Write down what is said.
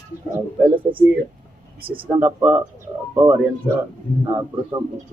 कैलासवासी शशिकांत आप्पा पवार यांचा प्रथम.